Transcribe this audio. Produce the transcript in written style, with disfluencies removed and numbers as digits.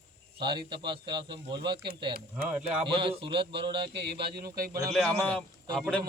સારી તપાસ કરાવશો એમ બોલવા કેમ તૈયાર નથી? હા, એટલે આ બધું સુરત, બરોડા કે એ બાજુનું કઈ એટલે આમાં આપણે.